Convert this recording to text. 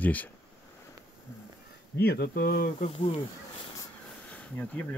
Здесь. Нет, это как бы неотъемлемо.